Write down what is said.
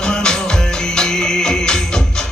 മനോഹരിയേ.